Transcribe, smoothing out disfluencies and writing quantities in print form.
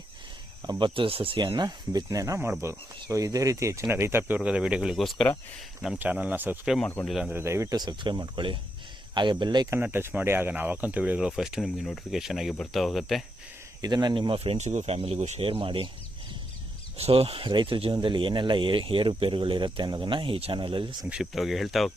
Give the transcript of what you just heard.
ಭತ್ತದ ಸಸಿಯನ್ನು ಬಿತ್ತನೆನ ಮಾಡ್ಬೋದು. ಸೊ ಇದೇ ರೀತಿ ಹೆಚ್ಚಿನ ರೈತಾಪಿ ವರ್ಗದ ವಿಡಿಯೋಗಳಿಗೋಸ್ಕರ ನಮ್ಮ ಚಾನಲ್ನ ಸಬ್ಸ್ಕ್ರೈಬ್ ಮಾಡ್ಕೊಂಡಿಲ್ಲ ಅಂದರೆ ದಯವಿಟ್ಟು ಸಬ್ಸ್ಕ್ರೈಬ್ ಮಾಡ್ಕೊಳ್ಳಿ. ಹಾಗೆ ಬೆಲ್ಲೈಕನ್ನ ಟಚ್ ಮಾಡಿ. ಆಗ ನಾವು ಹಾಕೋಂಥ ವಿಡಿಯೋಗಳು ಫಸ್ಟ್ ನಿಮಗೆ ನೋಟಿಫಿಕೇಷನ್ ಆಗಿ ಬರ್ತಾ ಹೋಗುತ್ತೆ. ಇದನ್ನು ನಿಮ್ಮ ಫ್ರೆಂಡ್ಸಿಗೂ ಫ್ಯಾಮಿಲಿಗೂ ಶೇರ್ ಮಾಡಿ. ಸೊ ರೈತರ ಜೀವನದಲ್ಲಿ ಏನೆಲ್ಲ ಏರುಪೇರುಗಳಿರುತ್ತೆ ಅನ್ನೋದನ್ನು ಈ ಚಾನಲಲ್ಲಿ ಸಂಕ್ಷಿಪ್ತವಾಗಿ ಹೇಳ್ತಾ ಹೋಗ್ತೀನಿ.